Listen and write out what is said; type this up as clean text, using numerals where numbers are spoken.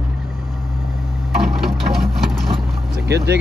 It's a good dig.